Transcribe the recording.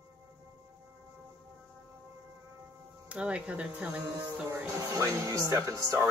I like how they're telling this story. When you step into Star